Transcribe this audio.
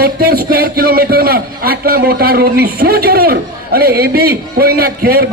72 square કિલોમીટરમાં આટલા મોટા રોડની શું જરૂર? અને એ બી કોઈના ઘેર.